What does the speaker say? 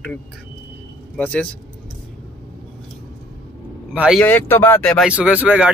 Buses. भाई एक तो बात है भाई, सुबह सुबह गाड़ी।